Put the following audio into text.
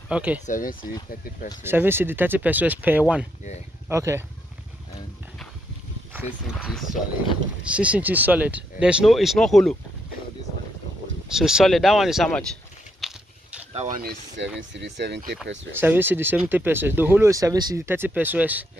Okay. 7 cedi 30 pesewas. 7 cedi 30 pesewas per one. Yeah. Okay. And 6 inches solid. 6 inches solid. Yeah. There's no, it's not hollow. No, this one is not hollow. So solid. That one is how much? That one is 7 cedi 70 pesewas. 7 cedi 70 pesewas. The hollow is 7 cedi 30 pesewas.